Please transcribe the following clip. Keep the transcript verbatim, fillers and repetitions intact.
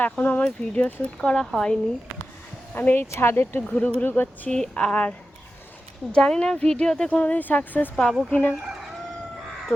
এখনও আমার video shoot করা হয়নি। আমি এই ছাদে একটু ঘুরু ঘুরু করছি, আর জানি না ভিডিওতে কোনোদিন সাকসেস পাবো কি না। তো।